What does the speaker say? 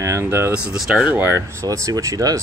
And this is the starter wire, so let's see what she does.